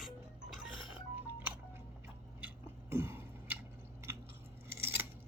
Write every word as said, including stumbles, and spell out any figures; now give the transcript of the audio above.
(no speech)